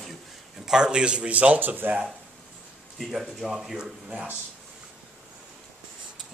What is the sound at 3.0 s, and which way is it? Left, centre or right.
Speech, centre.